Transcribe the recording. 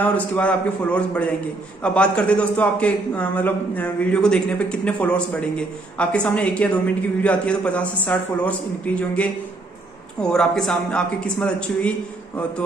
और उसके बाद आपके फॉलोअर्स बढ़ जाएंगे। अब बात करते हैं दोस्तों आपके मतलब वीडियो को देखने पे कितने फॉलोअर्स बढ़ेंगे। आपके सामने 1 या 2 मिनट की वीडियो आती है तो 50 से 60 फॉलोअर्स इंक्रीज होंगे और आपके सामने आपकी किस्मत अच्छी हुई तो।